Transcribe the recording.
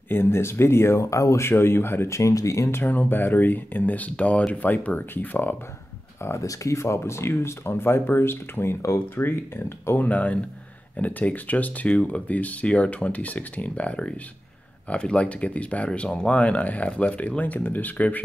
In this video, I will show you how to change the internal battery in this Dodge Viper keyfob. This keyfob was used on Vipers between 03 and 09, and it takes just two of these CR2016 batteries. If you'd like to get these batteries online, I have left a link in the description.